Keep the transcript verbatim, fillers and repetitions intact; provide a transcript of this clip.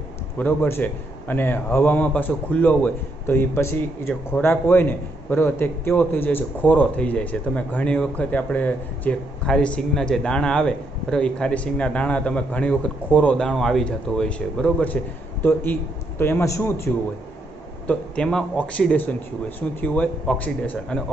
બરોબર છે, અને હવામાં પાછો ખુલ્લો હોય તો એ પછી એ જે ખોરાક હોય ને, બરાબર, તે કેવો થઈ જાય છે? ખોરો થઈ જાય છે. તમે ઘણી વખત આપણે જે ખારી સિંગના જે દાણા આવે, બરાબર, એ ખારી સિંગના દાણા તમે ઘણી વખત ખોરો દાણો આવી જતો હોય છે, બરાબર છે. તો એ તો એમાં શું થયું હોય? તો તેમાં ઓક્સિડેશન થયું હોય. શું થયું હોય? ઓક્સિડેશન. અને